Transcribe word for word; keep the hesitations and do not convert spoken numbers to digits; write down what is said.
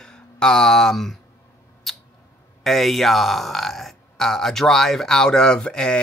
Um, a, uh, a drive out of a